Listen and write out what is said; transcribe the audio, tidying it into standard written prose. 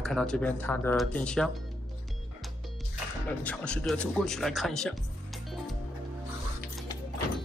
看到这边它的电箱，我们尝试着走过去来看一下。